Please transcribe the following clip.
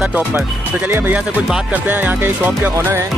Top पर। तो चलिए भैया से कुछ बात करते हैं, यहाँ के शॉप के ऑनर हैं।